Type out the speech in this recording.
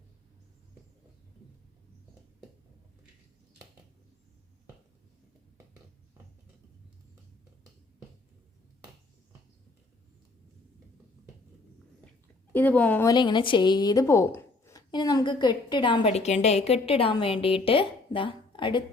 ഇതുപോലെ ഇങ്ങനെ ചെയ്ത് പോവും. ഇനി നമുക്ക് കെട്ടിടാൻ പഠിക്കണ്ടേ? കെട്ടിടാൻ വേണ്ടിയിട്ട് ഇതാ അടുത്ത.